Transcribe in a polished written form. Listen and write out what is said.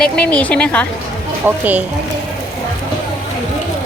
ล็กไม่มีใช่ไหมคะ โอเค